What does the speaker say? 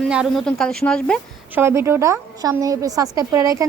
আরও নতুন কালেকশন আসবে। সবাই ভিডিওটা সামনে সাবস্ক্রাইব করে রাখেন।